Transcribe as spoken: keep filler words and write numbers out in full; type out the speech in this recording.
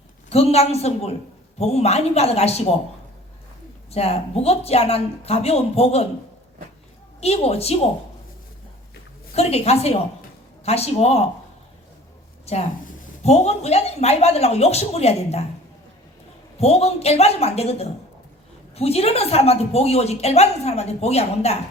건강성불 복 많이 받아가시고, 자, 무겁지 않은 가벼운 복은 이고 지고 그렇게 가세요. 가시고, 자, 복은 우리한테 많이 받으려고 욕심 부려야 된다. 복은 깰 받으면 안 되거든. 부지런한 사람한테 복이 오지 깰 받은 사람한테 복이 안 온다.